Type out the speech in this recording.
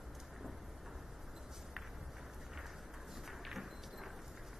(no speech)